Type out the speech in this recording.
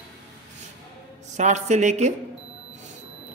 60 से लेके।